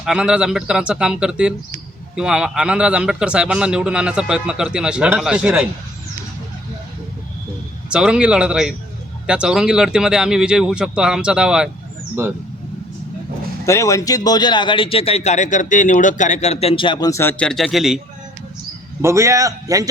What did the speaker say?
आनंदराज आंबेडकरांचं काम करतील किंवा आनंदराज आंबेडकर साहेबांना निवडून आणण्याचा प्रयत्न करतील अशी आम्हाला आशा आहे. लढत कशी राहील? चौरंगी लढत राहील. त्या चौरंगी लढतीमध्ये आम्ही विजयी होऊ शकतो हा आमचा दावा आहे. बरं, तर हे वंचित बहुजन आघाडीचे काही कार्यकर्ते, निवडक कार्यकर्त्यांची आपण सहज चर्चा केली. बघूया यांच्या.